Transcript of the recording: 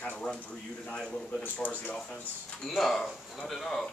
Kind of run through you tonight a little bit as far as the offense? No, not at all.